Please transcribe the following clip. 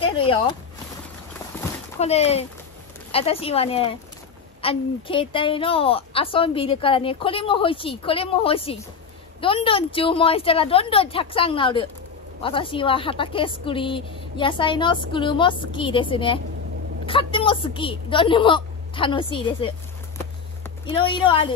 てるよ。これ、私はね、携帯の遊びるからね、これも欲しい、これも欲しい。どんどん注文したらどんどんたくさんなる。私は畑作り、野菜の作るも好きですね。買っても好き。どんでも楽しいです。いろいろある。